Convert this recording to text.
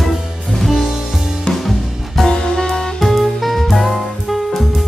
(no speech)